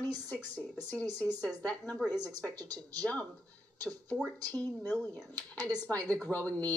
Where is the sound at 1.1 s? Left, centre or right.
Right.